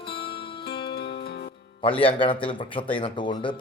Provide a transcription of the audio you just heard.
പള്ളി അങ്കണത്തിൽ വൃക്ഷത്തൈ നട്ടുകൊണ്ട്.